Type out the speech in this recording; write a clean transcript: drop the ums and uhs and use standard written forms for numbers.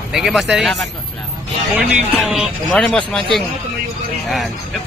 Thank you, Boss Dennis. Salamat po. Salamat. Morning po. Good morning, Boss Manching. Yan.